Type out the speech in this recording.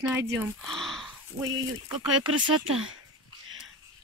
Найдем. Ой-ой-ой, какая красота.